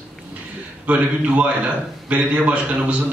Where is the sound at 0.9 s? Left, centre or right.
Centre.